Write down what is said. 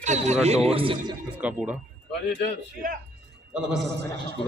ये पूरा टूर इसका पूरा।